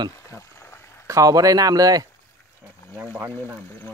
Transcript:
ครับ เขาบ่ได้น้ำเลย ยังบ่ทันมีน้ำ